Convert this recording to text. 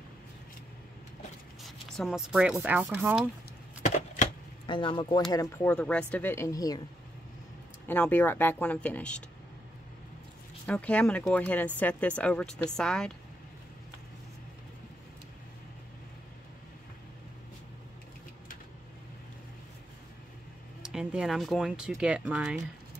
So I'm going to spray it with alcohol, and I'm going to go ahead and pour the rest of it in here. And I'll be right back when I'm finished. Okay, I'm going to go ahead and set this over to the side. And then I'm going to get my